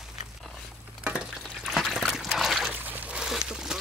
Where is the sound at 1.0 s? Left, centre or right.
Centre.